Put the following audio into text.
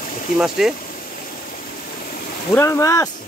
কি মাছটি? পুরা মাছ।